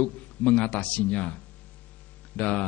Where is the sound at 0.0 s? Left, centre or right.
Left.